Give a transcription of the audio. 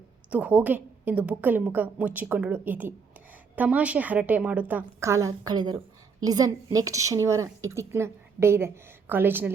ತು ಹೋಗೆ ಎಂದು ಬುಕ್ಕಲ್ಲಿ ಮುಖ ಮುಚ್ಚಿಕೊಂಡಳು ಯತಿ. ತಮಾಷೆ ಹರಟೆ ಮಾಡುತ್ತಾ ಕಾಲ ಕಳೆದರು. ಲಿಸನ್, ನೆಕ್ಸ್ಟ್ ಶನಿವಾರ ಎಥಿಕ್ನ ಡೇ ಇದೆ ಕಾಲೇಜಿನಲ್ಲಿ.